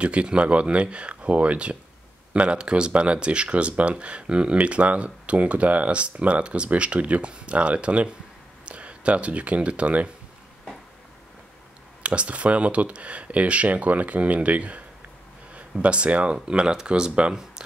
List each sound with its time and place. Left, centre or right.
0.0 s speech: right
12.0 s speech: right
15.8 s speech: right